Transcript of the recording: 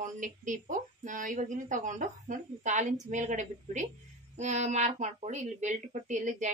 Neck deep. ಇವಾಗ ಇಲ್ಲಿ ತಗೊಂಡು ನೋಡಿ, 1/4 ಇಂಚ್ ಮೇಲ್ಗಡೆ ಬಿಟ್ಬಿಡಿ, ಮಾರ್ಕ್ ಮಾಡ್ಕೊಳ್ಳಿ. ಇಲ್ಲಿ ಬೆಲ್ಟ್ ಪಟ್ಟಿ ಎಲ್ಲಿ ಜಾಯಿಂಟ್.